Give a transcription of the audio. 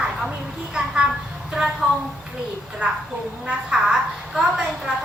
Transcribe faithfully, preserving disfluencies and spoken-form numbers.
ก็มีวิธีการทำกระทงกลีบกระพุ้งนะคะ ก็เป็นกระท